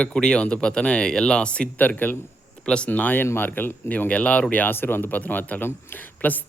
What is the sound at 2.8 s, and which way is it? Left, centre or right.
Speech, left.